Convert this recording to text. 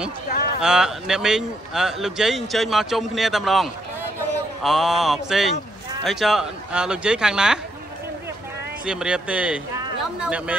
អ្នកមីងលោកយាយអញ្ជើញមកជុំគ្នាតែម្ដងអូផ្សេងហើយចុះលោកយាយខាងណាសៀមរាបទេអ្នកមី។